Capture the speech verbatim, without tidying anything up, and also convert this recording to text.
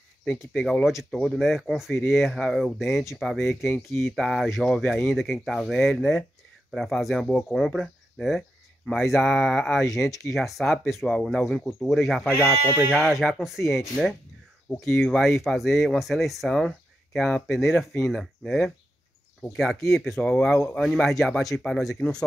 Tem que pegar o lote todo, né? Conferir o dente para ver quem que tá jovem ainda, quem que tá velho, né? Para fazer uma boa compra, né? Mas a, a gente que já sabe, pessoal, na ovinocultura já faz a compra já, já consciente, né? O que vai fazer uma seleção, que é a peneira fina, né? Porque aqui, pessoal, animais de abate para nós aqui não só.